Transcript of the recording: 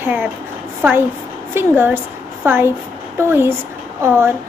Have 5 fingers, 5 toes or